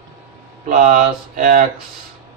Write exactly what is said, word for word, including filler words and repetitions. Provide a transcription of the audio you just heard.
plus x.